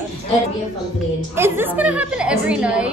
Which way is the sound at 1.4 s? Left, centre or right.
Centre.